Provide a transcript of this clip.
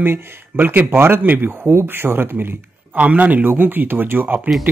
में बल्कि भारत में भी खूब शोहरत मिली। आमना ने लोगों की तवज्जो अपनी।